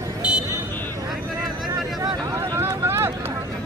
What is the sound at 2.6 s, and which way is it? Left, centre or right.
Vehicle, right.